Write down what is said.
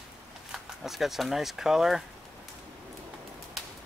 That's got some nice color.